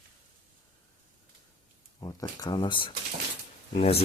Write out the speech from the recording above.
Отака у нас.